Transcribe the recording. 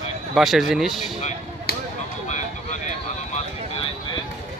বাঁশের জিনিস।